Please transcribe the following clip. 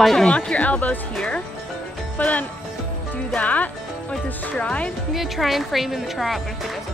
Lock your elbows here, but then do that with a stride. I'm going to try and frame in the trot, but if it doesn't